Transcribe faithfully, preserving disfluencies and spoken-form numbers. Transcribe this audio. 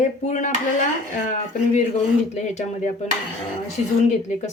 हे पूर्ण आपल्याला आपण विरघळून घेतलं, ह्याच्यामध्ये आपण शिजवून घेतले. कसं.